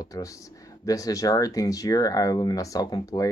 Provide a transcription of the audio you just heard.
Outros. Desejar atingir a iluminação completa.